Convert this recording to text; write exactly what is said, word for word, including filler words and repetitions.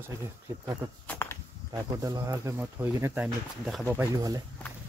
চাগে ফ্লিপকাৰ্টত। ট্ৰাইপডডাল অহা হ'লে মই থৈ কিনে টাইম দেখাব পাৰিলোঁ হ'লে।